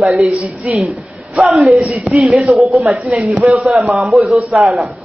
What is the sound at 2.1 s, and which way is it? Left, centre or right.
Speech, centre.